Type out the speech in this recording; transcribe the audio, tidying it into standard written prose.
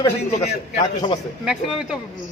বেশি লোক আছে, বাকি সব আছে। ম্যাক্সিমামই তো।